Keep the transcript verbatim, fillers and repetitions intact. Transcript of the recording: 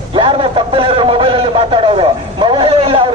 ಯಾರ್ದೋ ಪಕ್ಕದಲ್ಲಿರೋ ಮೊಬೈಲ್ ಅಲ್ಲಿ ಮಾತಾಡೋದು, ಮೊಬೈಲ್ ಇಲ್ಲ.